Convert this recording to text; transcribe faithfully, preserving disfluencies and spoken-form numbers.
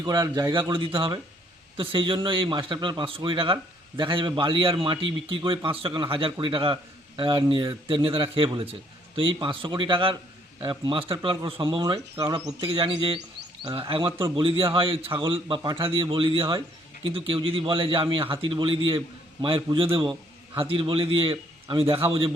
করার জায়গা করে দিতে হবে। তো সেই জন্য এই মাস্টার প্ল্যান পাঁচশো কোটি টাকার দেখা যাবে বালি আর মাটি বিক্রি করে পাঁচশো কেন হাজার কোটি টাকা আহ, নিয়ে- নেতারা খেয়ে ফেলেছে। তো এই পাঁচশো কোটি টাকার মাস্টার প্ল্যান করা সম্ভব নয়। তো আমরা প্রত্যেকে জানি যে আহ, একমাত্র বলি দেওয়া হয় ছাগল বা পাঁঠা দিয়ে বলি দেওয়া হয়, কিন্তু কেউ যদি বলে যে আমি হাতির বলি দিয়ে মায়ের পুজো দেবো, হাতির বলি দিয়ে আমি দেখাবো যে।